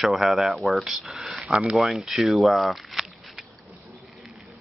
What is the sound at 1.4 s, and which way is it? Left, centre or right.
Speech, centre.